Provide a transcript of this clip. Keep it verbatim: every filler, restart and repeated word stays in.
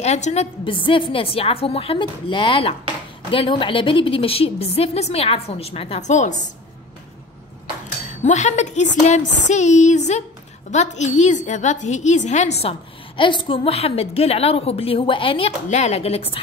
Internet؟ بزاف ناس يعرفوا محمد؟ لا لا، قال لهم على بالي بلي ماشي بزاف ناس ما يعرفونيش، معناتها false. محمد اسلام says that he is that he is handsome. Est-ce que محمد قال على روحه بلي هو أنيق؟ لا لا، قال لك.